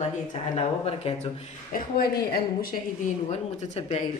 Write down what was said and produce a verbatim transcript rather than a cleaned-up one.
الله تعالى وبركاته. إخواني المشاهدين والمتتبعين.